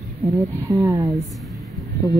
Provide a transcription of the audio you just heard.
And it has the